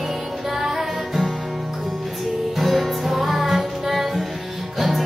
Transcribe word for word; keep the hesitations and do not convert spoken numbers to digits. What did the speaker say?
นะ คนที่อยู่ทางนั้นคนที่